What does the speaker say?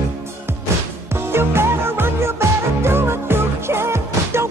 You better run, you better do what you can. Don't.